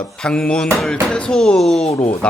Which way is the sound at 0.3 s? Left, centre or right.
Centre.